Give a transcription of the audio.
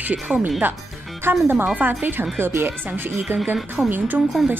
是透明的。它们的毛发非常特别，像是一根根透明中空的。